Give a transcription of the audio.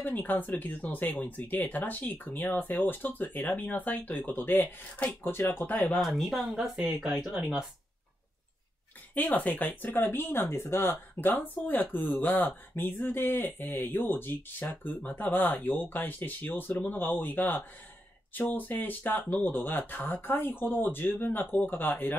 分に関する記述の正誤について正しい組み合わせを一つ選びなさいということで、はい、こちら答えは2番が正解となります。A は正解。それから B なんですが、含嗽薬は水で、用時希釈または溶解して使用するものが多いが、調整した濃度が高いほど十分な効果が得ら